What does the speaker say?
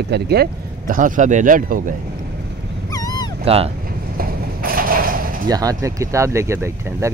करके तहाँ सब अलर्ट हो गए। का ये हाथ में किताब लेके बैठे हैं।